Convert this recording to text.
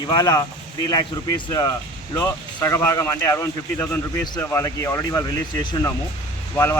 ఇవాళ 3 lakhs rupees లో సగభాగం అంటే అరౌండ్ 50,000 రూపీస్ వాళ్ళకి ఆల్రెడీ వాళ్ళు రిలీజ్ చేస్తున్నాము. వాళ్ళ.